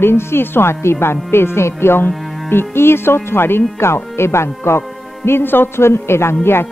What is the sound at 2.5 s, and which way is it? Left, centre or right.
A man's voice, left.